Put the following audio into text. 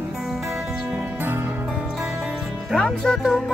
Ram sa.